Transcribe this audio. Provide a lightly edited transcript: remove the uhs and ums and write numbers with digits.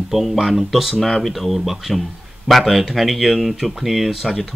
ពុងបាននឹងទស្សនាវីដេអូរបស់ខ្ញុំ។ បាទ ថ្ងៃនេះយើងជួបគ្នាសាជាថ្